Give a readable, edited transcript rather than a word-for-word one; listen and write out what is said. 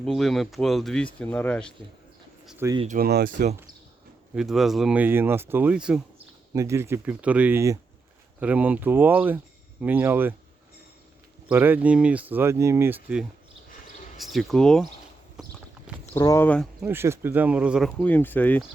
Були ми по Л-200 нарешті. Стоїть вона ось. Відвезли ми її на столицю. Недільки півтори її ремонтували, міняли передній міст, задній міст і стекло праве. Ну і зараз підемо розрахуємося і.